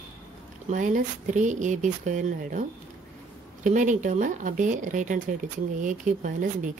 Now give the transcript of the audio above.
Minus 3ab ஸ்கொயர்னு ஆகிடும். Remaining டேர்மை அப்படியே right hand side வச்சுங்க, a cube minus b.